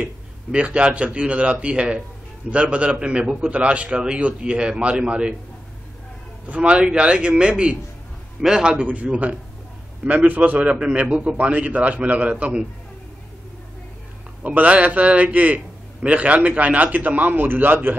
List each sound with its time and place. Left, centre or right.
0.0 s a man's voice: centre
6.4 s a man's voice: right
8.7 s a man's voice: right
14.4 s a man's voice: right